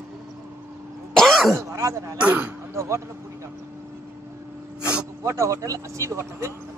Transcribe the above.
வராதனால அந்த ஹோட்டலை பூட்டிட்டாங்க. நமக்கு போட்ட ஹோட்டல் அசீல் ஹோட்டல்.